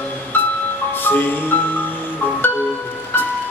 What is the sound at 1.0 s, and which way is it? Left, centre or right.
Music, left.